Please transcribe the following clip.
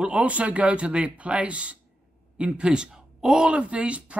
Will also go to their place in peace. All of these